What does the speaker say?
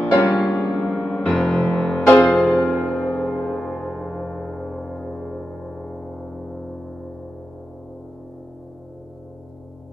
(no speech)